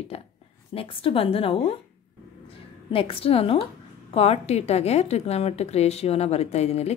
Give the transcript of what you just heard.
Next ನಾನು ಕಾಟ್ ಟೀಟಾಗೆ trigonometric ರೇಷಿಯೋನ ಬರಿತಾ ಇದ್ದೀನಿ ಇಲ್ಲಿ.